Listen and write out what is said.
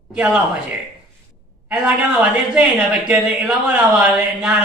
Chi la faceva? E la chiamava Terrena perché lavorava nella.